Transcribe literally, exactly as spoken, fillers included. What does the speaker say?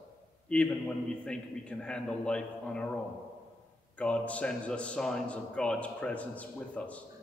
even when we think we can handle life on our own. God sends us signs of God's presence with us.